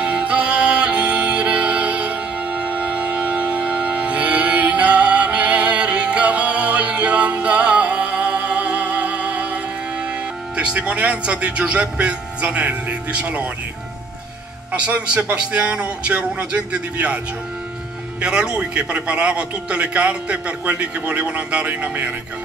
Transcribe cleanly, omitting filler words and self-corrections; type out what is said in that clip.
Lire, e in America voglio andare. Testimonianza di Giuseppe Zanelli di Salogni. A San Sebastiano c'era un agente di viaggio. Era lui che preparava tutte le carte per quelli che volevano andare in America.